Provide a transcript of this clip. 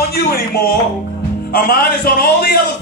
On you anymore. Our mind is on all the other